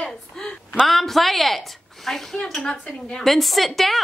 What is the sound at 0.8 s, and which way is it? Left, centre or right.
A woman's voice, centre.